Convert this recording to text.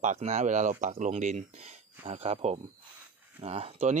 ปักนะเวลาเราปักลงดิน นะครับผม นะตัวนี้